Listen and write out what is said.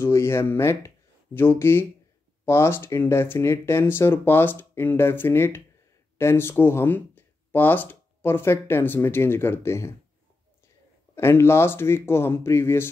हुई है मेट, जो कि past indefinite tense, और past indefinite tense को हम past perfect tense में चेंज करते हैं। And last week को हम प्रीवियस।